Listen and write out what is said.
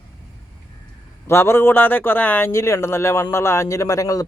Rubber കൂടാതെ കുറേ ആഞ്ഞിലിയുണ്ട്, നല്ല വണ്ണുള്ള ആഞ്ഞിലി മരങ്ങൾ.